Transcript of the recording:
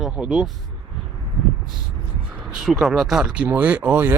Samochodu. Szukam latarki mojej. O, jest.